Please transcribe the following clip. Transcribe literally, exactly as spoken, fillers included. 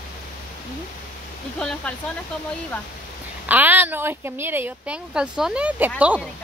Uh-huh. ¿Y con los calzones cómo iba? Ah, no, es que mire, yo tengo calzones de ah, todo.